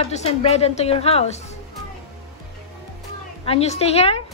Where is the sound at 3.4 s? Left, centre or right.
Centre.